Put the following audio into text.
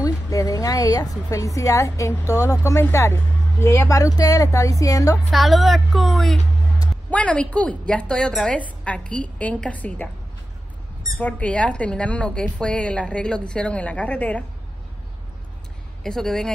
Le den a ella sus felicidades en todos los comentarios. Y ella para ustedes le está diciendo: ¡saludos, Scooby! Bueno, mis Scooby, ya estoy otra vez aquí en casita, porque ya terminaron lo que fue el arreglo que hicieron en la carretera. Eso que ven ahí.